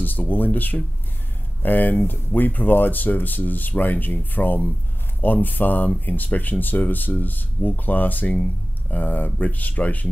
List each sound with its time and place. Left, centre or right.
0.0 s speech: left